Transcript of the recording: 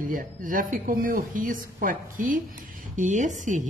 Já ficou meu risco aqui e esse